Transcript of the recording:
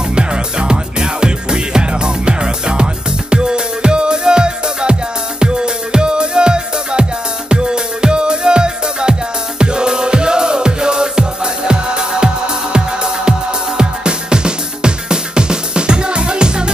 Marathon. Now if we had a home marathon. Yo, yo, yo, somebody. Yo, yo, yo, somebody. Yo, yo, yo, somebody. Yo, yo, yo, somebody.